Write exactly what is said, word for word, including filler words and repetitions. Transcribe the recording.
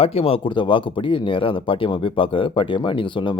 பாட்டியம்மா கொடுத்த வாக்குப்படி நேராக அந்த பாட்டியம்மா போய் பார்க்குறாரு. பாட்டியம்மா, நீங்கள் சொன்ன.